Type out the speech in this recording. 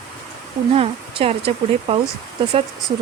पुन्हा 4च्या पुढे पाऊस तसाच सुरू.